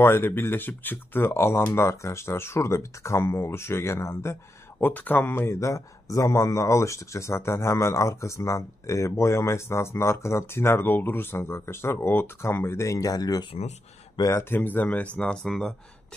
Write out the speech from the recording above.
Ile birleşip çıktığı alanda arkadaşlar şurada bir tıkanma oluşuyor genelde. O tıkanmayı da zamanla alıştıkça zaten hemen arkasından boyama esnasında arkadan tiner doldurursanız arkadaşlar o tıkanmayı da engelliyorsunuz. Veya temizleme esnasında.